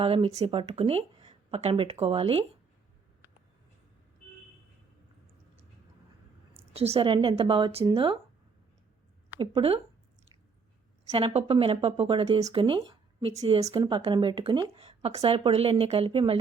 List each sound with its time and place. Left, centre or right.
0.0 s speech: right
6.7 s speech: right
9.4 s speech: right
11.1 s speech: right